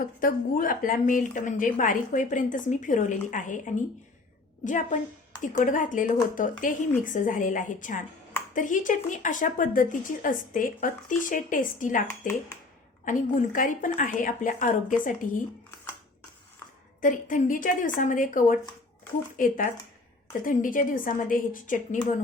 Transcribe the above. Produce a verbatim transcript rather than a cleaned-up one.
फक्त गूळ आपला मेल्ट म्हणजे बारीक होईपर्यंतच मी फिरवलेली आहे आणि जे आपण तिखट घातलेलं होतं तेही मिक्स झालेलं आहे छान. तर ही चटणी अशा पद्धतीची असते, अतिशय टेस्टी लागते आणि गुणकारी पण आहे आपल्या आरोग्यासाठीही. तर थंडीच्या दिवसामध्ये कवट खूप येतात, तर थंडीच्या दिवसामध्ये ह्याची चटणी बनवून.